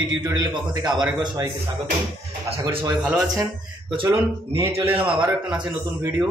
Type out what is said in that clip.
টিউটোরিয়ালের পক্ষ থেকে আবার একবার সবাইকে স্বাগতম। আশা করি সবাই ভালো আছেন। তো চলুন নিয়ে চলে এলাম আবারও একটা নাচের নতুন ভিডিও।